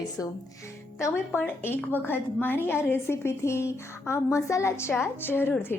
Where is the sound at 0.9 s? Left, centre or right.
Left.